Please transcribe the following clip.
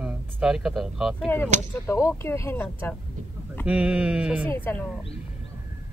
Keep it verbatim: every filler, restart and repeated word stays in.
うん、伝わり方が変わってくる。それでもちょっと応急編になっちゃう。うーん。初心者の。